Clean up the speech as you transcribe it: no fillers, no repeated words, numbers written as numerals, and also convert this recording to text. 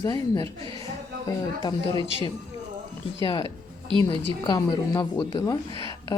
Дизайнер. Там, до речі, я іноді камеру наводила.